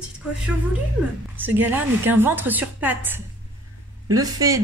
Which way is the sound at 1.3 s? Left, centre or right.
Centre.